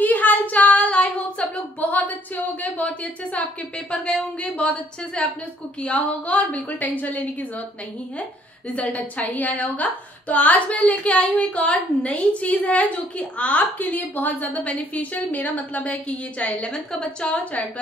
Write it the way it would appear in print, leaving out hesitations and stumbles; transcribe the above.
की हाल चाल? I hope सब लोग बहुत अच्छे हो गए, बहुत ही अच्छे से आपके पेपर गए होंगे, बहुत अच्छे से आपने उसको किया होगा और बिल्कुल टेंशन लेने की जरूरत नहीं है, रिजल्ट अच्छा ही आया होगा। तो आज मैं लेके आई हूँ एक और नई चीज है जो कि आपके लिए बहुत ज्यादा बेनिफिशियल। मेरा मतलब है कि ये चाहे 11th का बच्चा हो चाहे